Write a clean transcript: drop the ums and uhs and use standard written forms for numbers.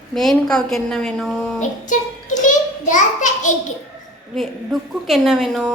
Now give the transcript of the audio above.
மேனுக்காவுக்கு என்ன வேணும்? சட்னி, தோசை, எக். டுக்குக்கு என்ன வேணும்?